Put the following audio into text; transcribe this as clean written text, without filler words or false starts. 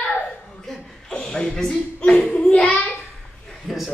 Okay. Are you dizzy? Yes. Yes.